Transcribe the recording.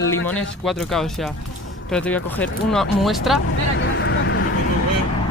Limones 4K, o sea, pero te voy a coger una muestra.